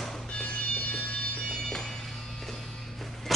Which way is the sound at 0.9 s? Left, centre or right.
Left.